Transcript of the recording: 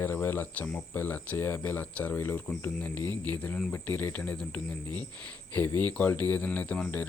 1,20,000, 1,30,000, 1,50,000, 1,60,000 వరకు ఉంటుందండి. గేదెలను బట్టి రేట్ అనేది ఉంటుందండి. హెవీ క్వాలిటీ గేదెలను అయితే మనం.